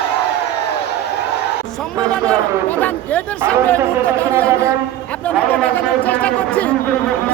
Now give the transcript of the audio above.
সম্মেলনের প্রধান গেটের সামনে এই মুহূর্তে দাঁড়িয়ে আমি আপনাদেরকে দেখানোর চেষ্টা করছি।